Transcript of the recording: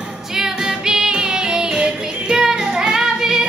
To the beat, we couldn't have it.